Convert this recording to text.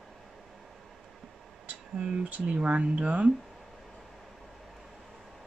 Totally random.